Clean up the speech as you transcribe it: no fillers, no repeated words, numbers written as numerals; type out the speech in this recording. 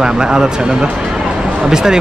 हामीलाई आदत छैन नि त। बिस्तारै।